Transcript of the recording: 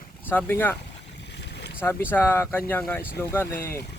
Sabi sa kanyang slogan eh,